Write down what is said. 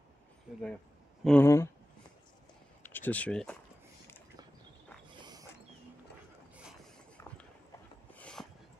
Derrière. Je te suis.